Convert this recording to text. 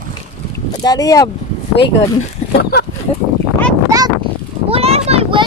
Dali ya, wagon. What am I?